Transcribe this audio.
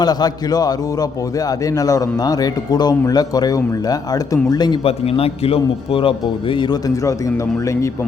மிளகா கிலோ 60 ரூபா போகுது. அதே நிலவரம் தான், ரேட்டு கூடவும் இல்லை குறையவும் இல்லை. அடுத்து முள்ளங்கி பார்த்தீங்கன்னா கிலோ 30 ரூபா போகுது. 25 ரூபா இந்த முள்ளங்கி இப்போ.